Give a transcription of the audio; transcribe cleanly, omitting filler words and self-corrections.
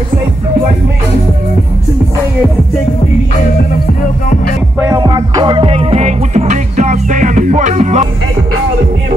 Like me, two singers and 10 comedians, and I'm still gonna play on my court. Can't hang with the big dogs, stay on the porch. $8.